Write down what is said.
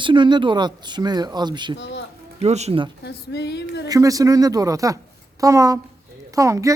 Kümesin önüne doğru at Sümeyye az bir şey. Baba. Görsünler. Sen Sümeyye'yi mi Kümesin önüne doğru at ha. Tamam. Tamam gel.